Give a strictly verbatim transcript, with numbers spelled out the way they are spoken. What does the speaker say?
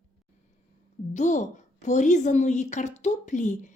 До порізаної картоплі.